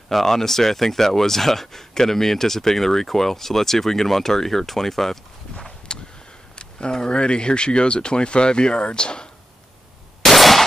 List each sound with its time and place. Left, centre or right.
0.1 s speech: centre
5.9 s a sound: left
7.2 s speech: left
10.2 s gunshot: centre